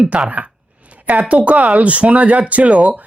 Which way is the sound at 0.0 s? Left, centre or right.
Right.